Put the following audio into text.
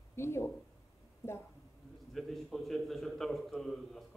И да. 2000 получается за счет того, что за